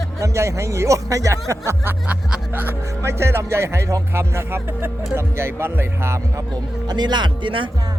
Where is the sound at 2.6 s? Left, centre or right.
Right.